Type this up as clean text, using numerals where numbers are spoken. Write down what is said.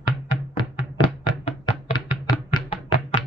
(no speech)